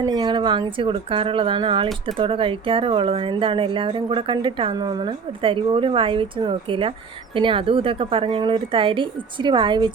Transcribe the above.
തന്നെ ഞങ്ങൾ വാങ്ങിച്ച് കൊടുക്കാറുള്ളതാണ്. ആളിഷ്ടത്തോടെ കഴിക്കാറുമുള്ളതാണ്. എന്താണ് എല്ലാവരും കൂടെ കണ്ടിട്ടാണെന്ന് തോന്നണം, ഒരു തരി പോലും വായി വെച്ച് നോക്കിയില്ല. പിന്നെ അതും ഇതൊക്കെ പറഞ്ഞ് ഞങ്ങളൊരു തരി ഇച്ചിരി വായി വെച്ച്.